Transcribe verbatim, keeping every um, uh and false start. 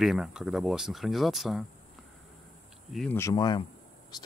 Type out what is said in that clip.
Время, когда была синхронизация, и нажимаем.